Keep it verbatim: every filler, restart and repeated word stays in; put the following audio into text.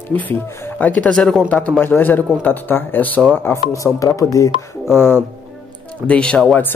Enfim, aqui tá zero contato, mas não é zero contato, tá? É só a função pra poder uh, deixar o WhatsApp.